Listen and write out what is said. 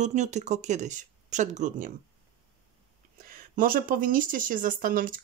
Grudniu, tylko kiedyś, przed grudniem. Może powinniście się zastanowić,